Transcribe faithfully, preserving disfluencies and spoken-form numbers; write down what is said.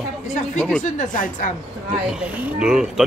Ist auch viel gesünder Salzamt. Nö, dann.